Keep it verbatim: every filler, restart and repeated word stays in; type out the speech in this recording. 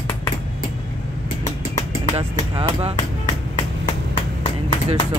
And that's the Kaaba. And these are some.